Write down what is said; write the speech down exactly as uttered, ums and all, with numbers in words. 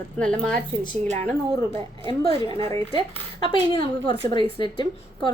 നല്ല മാറ്റ് ഫിനിഷിങ്ങിലാണ്. നൂറ് രൂപ, എൺപത് രൂപയാണ് റേറ്റ്. അപ്പോൾ ഇനി നമുക്ക് കുറച്ച് ബ്രേസ്ലെറ്റും.